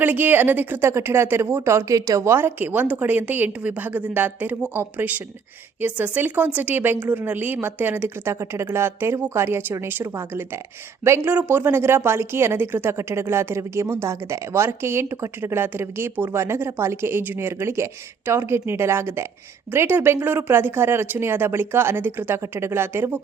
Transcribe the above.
ಗಳಿಗೆ ಅನಧಿಕೃತ ಕಟ್ಟಡ ತೆರವು ಟಾರ್ಗೆಟ್. ವಾರಕ್ಕೆ ಒಂದು ಕಡೆಯಂತೆ ಎಂಟು ವಿಭಾಗದಿಂದ ತೆರವು operation. S, silicon city ಬೆಂಗಳೂರಿನಲ್ಲಿ ಮತ್ತೆ ಅನಧಿಕೃತ ಕಟ್ಟಡಗಳ ತೆರವು ಕಾರ್ಯಾಚರಣೆ ಶುರುವಾಗಲಿದೆ. ಬೆಂಗಳೂರು ಪೂರ್ವ ನಗರ ಪಾಲಿಕೆ ಅನಧಿಕೃತ ಕಟ್ಟಡಗಳ ತೆರವಿಗೆ ಮುಂದಾಗಿದೆ. ವಾರಕ್ಕೆ ಎಂಟು ಕಟ್ಟಡಗಳ ತೆರವಿಗೆ ಪೂರ್ವ ನಗರ ಪಾಲಿಕೆ ಇಂಜಿನಿಯರ್ಗಳಿಗೆ ಟಾರ್ಗೆಟ್ ನೀಡಲಾಗಿದೆ. ಗ್ರೇಟರ್ ಬೆಂಗಳೂರು ಪ್ರಾಧಿಕಾರ ರಚನೆಯಾದ ಬಳಿಕ ಅನಧಿಕೃತ ಕಟ್ಟಡಗಳ ತೆರವು.